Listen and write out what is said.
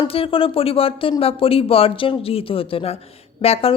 মন্ত্রের কোনো পরিবর্তন বা পরিবর্জন গৃহীত হতো না। ব্যাকরণ।